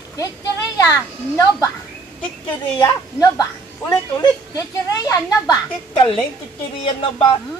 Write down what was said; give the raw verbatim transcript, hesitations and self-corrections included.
Chichiria Nova. Chichiria? Nova. Ulit, ulit. Chichiria Nova. Kikaling, chichiria na ba?